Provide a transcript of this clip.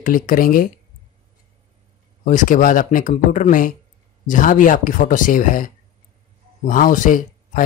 Click करेंगे और इसके बाद अपने कंप्यूटर में जहां भी आपकी फ़ोटो सेव है वहां उसे।